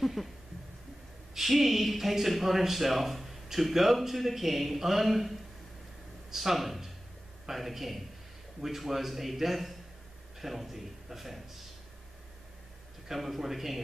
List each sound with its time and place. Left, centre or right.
0.0 s a sound: centre
1.3 s speech: centre
6.3 s speech: centre
13.1 s speech: centre